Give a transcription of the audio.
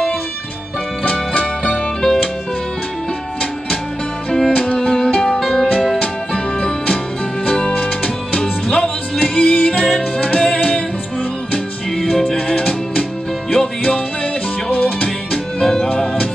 'Cause lovers leave and friends will let you down. You're the only sure thing that I've